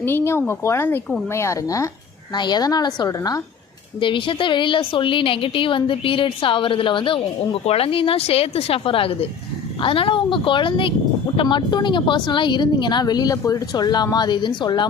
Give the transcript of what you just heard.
நீங்கள் உங்கள் குழந்தைக்கு உண்மையாக இருங்க. நான் எதனால் சொல்கிறேன்னா, இந்த விஷயத்தை வெளியில் சொல்லி நெகட்டிவ் வந்து பீரியட்ஸ் ஆகிறதுல வந்து உங்கள் குழந்தையும் தான் சேர்த்து சஃபர் ஆகுது. அதனால் உங்கள் குழந்தைகிட்ட மட்டும் நீங்கள் பர்சனலாக இருந்தீங்கன்னா, வெளியில் போயிட்டு சொல்லாமல் அது இதுன்னு சொல்லாமல்.